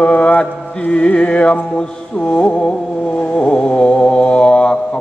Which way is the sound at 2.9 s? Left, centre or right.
Left.